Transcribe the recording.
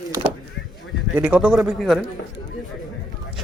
এটি কত করে বিক্রি করেন?